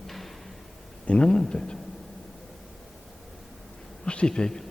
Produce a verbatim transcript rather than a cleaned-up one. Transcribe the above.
İnanın dedim. Musti İpek.